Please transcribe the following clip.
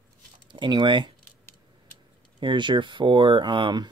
Anyway, here's your four